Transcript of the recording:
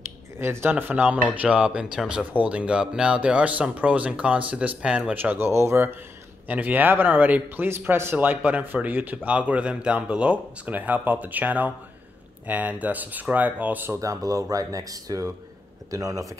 It's done a phenomenal job in terms of holding up. Now, there are some pros and cons to this pan, which I'll go over. And if you haven't already, please press the like button for the YouTube algorithm down below. It's going to help out the channel. And subscribe also down below right next to the notification.